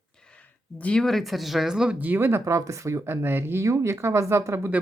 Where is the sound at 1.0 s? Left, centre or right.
Centre.